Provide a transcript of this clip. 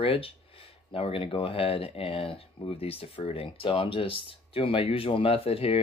Fridge. Now we're going to go ahead and move these to fruiting. So I'm just doing my usual method here.